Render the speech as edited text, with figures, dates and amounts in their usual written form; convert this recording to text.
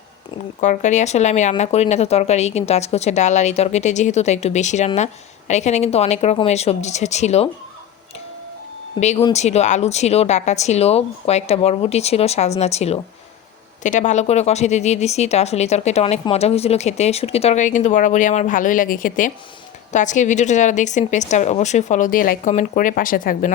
তরকারি আসলে আমি রান্না করি না তো তরকারি, কিন্তু আজকে হচ্ছে ডাল আর এই তরকারিটা যেহেতু তাই একটু বেশি রান্না। আর এখানে কিন্তু অনেক রকমের সবজি ছিল, বেগুন ছিল, আলু ছিল, ডাঁটা ছিল, কয়েকটা বরবটি ছিল, সাজনা ছিল। তো এটা ভালো করে কষাইতে দিয়ে দিছি। তো আসলে এই তরকারিটা অনেক মজা হয়েছিল খেতে। শুটকি তরকারি কিন্তু বরাবরই আমার ভালোই লাগে খেতে। তো আজকের ভিডিওটা যারা দেখছেন পেজটা অবশ্যই ফলো দিয়ে লাইক কমেন্ট করে পাশে থাকবেন।